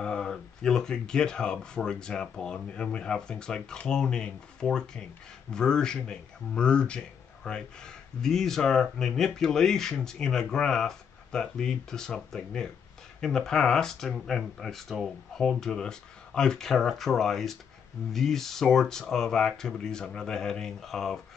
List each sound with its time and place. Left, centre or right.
0.0 s speech: centre